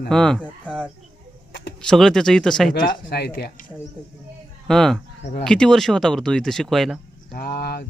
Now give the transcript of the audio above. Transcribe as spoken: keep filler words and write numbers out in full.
हां, सगळं त्याचं इथं साहित्य. सगळं साहित्य. हां, किती वर्ष होता बरं तो इथं शिकवायला? हा.